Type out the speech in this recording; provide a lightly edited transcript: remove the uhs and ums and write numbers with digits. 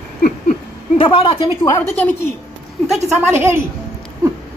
Dabara ce miki, wa take miki, in kake samu alheri.